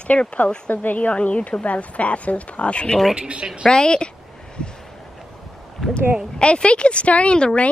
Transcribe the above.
Post the video on YouTube as fast as possible, right? Okay. I think it's starting to rain.